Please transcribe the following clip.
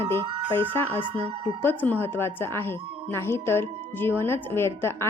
पैसा असणं खूपच महत्त्वाचं आहे, नाहीतर जीवनच व्यर्थ.